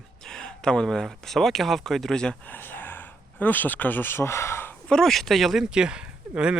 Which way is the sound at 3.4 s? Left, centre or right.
Left.